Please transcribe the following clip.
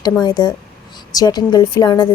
നഷ്ടമായത്. ചേട്ടൻ ഗൾഫിലാണ്.